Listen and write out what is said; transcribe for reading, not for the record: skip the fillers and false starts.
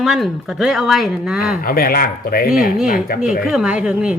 มันก็เลยเอาไว้นั่นนะ เอาแม่ล่างตัวใด นี่ แม่ นี่ ล่างจับตัวใด นี่คือหมายถึงนี่